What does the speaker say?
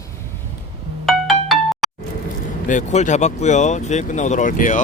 네, 콜 잡았고요. 주행 끝나고 돌아올게요.